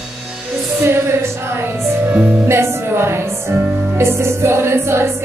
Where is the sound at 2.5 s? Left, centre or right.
Right.